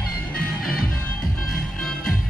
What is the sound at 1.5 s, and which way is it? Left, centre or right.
Music, centre.